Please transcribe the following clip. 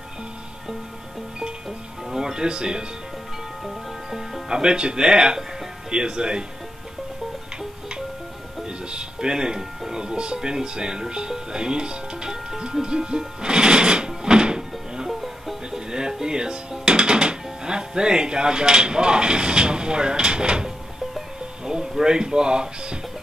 I don't know what this is. I bet you that is a spinning, one of those little spin sanders thingies. Yeah, I bet you that is. I think I've got a box somewhere. Old gray box.